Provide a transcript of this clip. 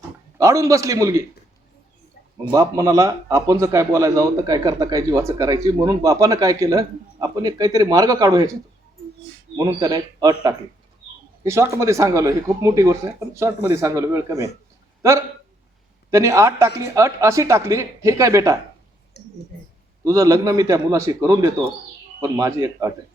अडून बसली मुलगी. मग बाप म्हणाला, आपण जर काय बोलायला जावं तर काय करता काय जीवाचं करायची. म्हणून बापानं काय केलं, आपण एक काहीतरी मार्ग काढू ह्याच्यातून, म्हणून त्याने एक अट टाकली. हे शॉर्टमध्ये सांगालो, ही खूप मोठी गोष्ट आहे, पण शॉर्टमध्ये सांगालो, वेळ कमी आहे. तर त्यांनी अट टाकली, अट अशी टाकली, ठीक आहे बेटा, तुझं लग्न मी त्या मुलाशी करून देतो, पण माझी एक अट आहे.